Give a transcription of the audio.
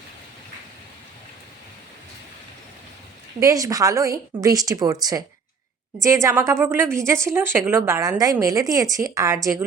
বেশ ভালোই বৃষ্টি পড়ছে। যে জামা কাপড়গুলো ভিজেছিল সেগুলো বারান্দায় মেলে দিয়েছি, আর যেগুলো